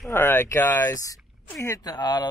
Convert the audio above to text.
All right, guys, we hit the auto.